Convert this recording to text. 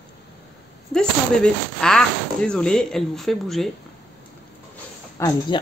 Descends bébé. Ah, désolée, elle vous fait bouger. Allez, viens.